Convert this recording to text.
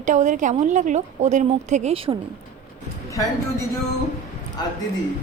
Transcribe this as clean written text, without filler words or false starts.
এটা ওদের কেমন লাগলো ওদের মুখ থেকেই শুনি। Thank you জিজু আর দিদি।